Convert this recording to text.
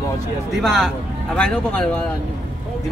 ဒီမှာအပိုင်တော့ပုံမှာတော့။